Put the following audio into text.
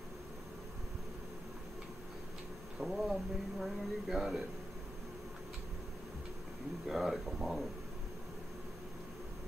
Come on, Mean Rainer, you got it. You got it. Come on.